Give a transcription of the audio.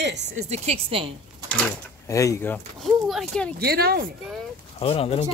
This is the kickstand. Yeah, there you go. Ooh, I gotta get on it. Hold on, let him.